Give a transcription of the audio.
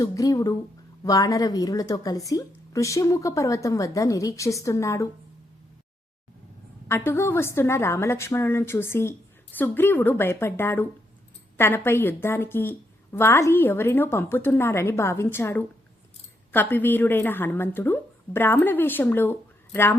సుగ్రీవుడు వానర వీరులతో కలిసి ఋష్యమూక పర్వతం వద్ద నిరీక్షిస్తున్నాడు. అటుగా వస్తున్న రామలక్ష్మణులను చూసి సుగ్రీవుడు భయపడ్డాడు. తనపై యుద్ధానికి వాలి ఎవరినో పంపుతున్నాడని భావించాడు. కపివీరుడైన హనుమంతుడు బ్రాహ్మణ వేషంలో రామ